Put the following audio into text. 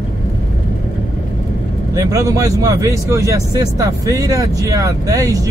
Lembrando mais uma vez que hoje é sexta-feira, dia 10 de